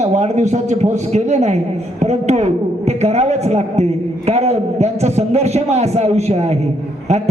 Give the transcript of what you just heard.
वाढदिवसाचे force केले नाही, परंतु ते करावंच लागते, कारण त्यांचं संघर्षमय असं आयुष्य आहे. आणि.